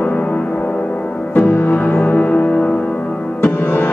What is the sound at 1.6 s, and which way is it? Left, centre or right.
Music, left.